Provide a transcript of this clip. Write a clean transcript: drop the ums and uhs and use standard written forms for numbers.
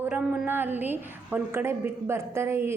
ಗೌರಮ್ಮನ ಅಲ್ಲಿ ಒಂದು ಕಡೆ ಬಿಟ್ಟು ಬರ್ತಾರೆ.